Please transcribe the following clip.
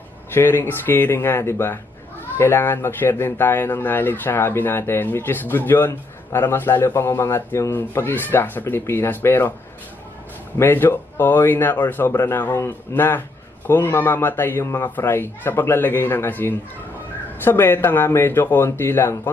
Sharing is caring nga, di ba? Kailangan mag-share din tayo ng knowledge sa hobby natin, which is good yon para mas lalo pang umangat yung pag-iisda sa Pilipinas. Pero medyo OA na or sobra na kung mamamatay yung mga fry sa paglalagay ng asin. Sa betta nga, medyo konti lang.